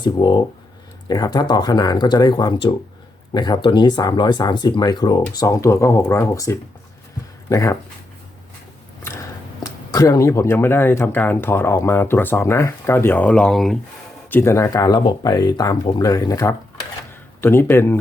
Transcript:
โวลต์ นะครับถ้าต่อขนานก็จะได้ความจุ นะครับตัวนี้ 330 ไมโคร 2 ตัวก็ 660 นะครับ เครื่องนี้ผมยังไม่ได้ทำการถอดออกมาตรวจสอบนะ ก็เดี๋ยวลอง จินตนาการระบบไปตามผมเลยนะครับ ตัวนี้เป็น